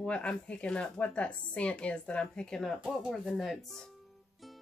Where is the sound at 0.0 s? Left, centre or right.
Centre.